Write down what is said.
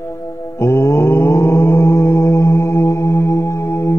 ॐ।